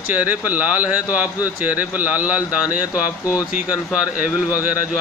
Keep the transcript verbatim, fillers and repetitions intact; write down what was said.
चेहरे पर लाल है तो आप चेहरे पर लाल लाल दाने हैं तो आपको उसी के अनुसार एविल वगैरह जो।